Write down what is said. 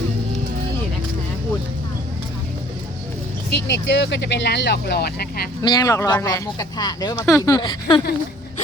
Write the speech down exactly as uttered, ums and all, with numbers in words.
นี่นะคะคุณ signature ก็จะเป็นร้านหลอกหลอนนะคะ มันยังหลอกหลอนไหม หมูกระทะเด้อมากินเด้อ